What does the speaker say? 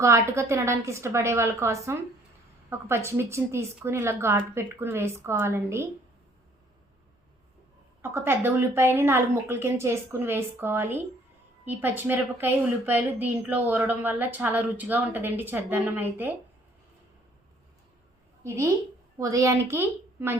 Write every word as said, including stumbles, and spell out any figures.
ఘాటుగా తినడానికి ఇష్టపడే వాళ్ళ కోసం ఒక పచ్చిమిర్చిని తీసుకుని ఇలా ఘాటు పెట్టుకుని వేసుకోవాలండి. ఒక పెద్ద ఉల్లిపాయని నాలుగు ముక్కల కింద చేసుకుని వేసుకోవాలి. ఈ పచ్చిమిరపకాయ ఉల్లిపాయలు దీంట్లో ఊరడం వల్ల చాలా రుచిగా ఉంటుందండి చద్దన్నం అయితే. ఇది ఉదయానికి మంచి.